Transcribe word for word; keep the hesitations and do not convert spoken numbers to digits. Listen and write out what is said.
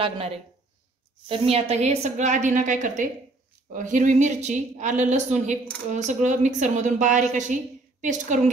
लागणार आहे. तर मी आता हे सगळं आधी ना काय करते, हिरवी मिरची, आलं लसूण हे सगळं मिक्सरमधून बारीक अशी पेस्ट करून.